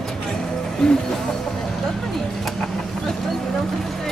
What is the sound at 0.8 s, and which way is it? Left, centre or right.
Speech, centre.